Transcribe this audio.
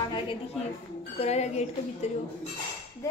आगे देखिए करा गेट के भीतर यो।